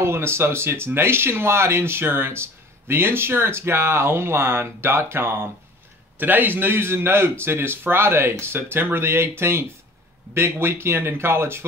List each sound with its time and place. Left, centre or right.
0.0 s speech: right
6.1 s speech: right